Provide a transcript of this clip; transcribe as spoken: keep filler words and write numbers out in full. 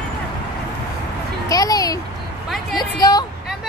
Kelly, let's go.